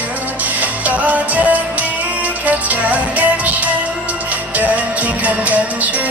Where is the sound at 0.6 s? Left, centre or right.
Right.